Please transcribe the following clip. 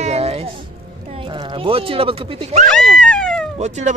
Guys. Nah, bocil dapat kepiting. Bocil dapat.